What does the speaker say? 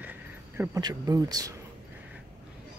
Got a bunch of boots.